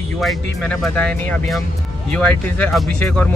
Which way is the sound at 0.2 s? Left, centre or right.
Centre.